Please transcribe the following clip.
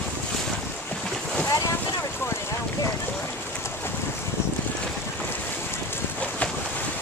Daddy, I'm gonna record it. I don't care anymore.